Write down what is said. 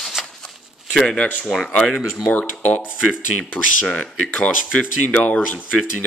Okay, next one. An item is marked up 15%. It costs $15.59.